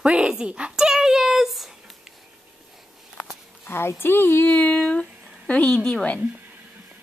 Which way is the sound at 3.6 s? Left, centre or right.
Left.